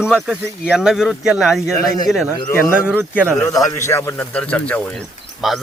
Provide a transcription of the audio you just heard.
मग कसं यांना विरोध केला नाही, आधी जे लाईन गेले ना त्यांना विरोध केला नाही. विरोध हा विषय आपण नंतर चर्चा होईल. माझं.